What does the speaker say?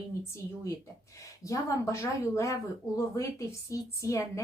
Ініціюєте. Я вам бажаю, леви, уловити всі ці енергії.